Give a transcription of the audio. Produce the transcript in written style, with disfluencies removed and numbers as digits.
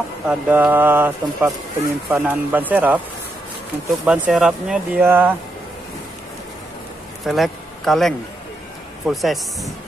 Ada tempat penyimpanan ban serap. Untuk ban serapnya dia velg kaleng full size.